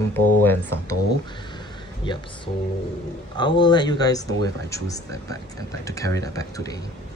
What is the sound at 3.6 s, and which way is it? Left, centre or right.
Speech, centre.